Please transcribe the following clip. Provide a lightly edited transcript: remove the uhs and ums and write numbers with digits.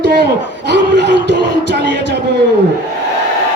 আমরা আন্দোলন চালিয়ে যাব।